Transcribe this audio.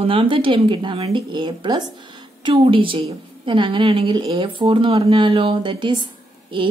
മൂന്നാമത്തെ ടേം കിട്ടാൻ വേണ്ടി A plus 2d ചെയ്യും. Then അങ്ങനെയാണെങ്കിൽ A4 എന്ന് പറഞ്ഞാലോ, that is A.